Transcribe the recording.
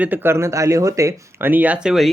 करण्यात आले होते आणि याचवेळी.